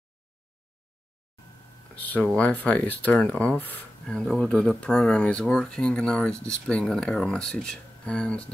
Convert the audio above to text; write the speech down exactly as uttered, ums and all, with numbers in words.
So Wi-Fi is turned off, and although the program is working, now it's displaying an error message. And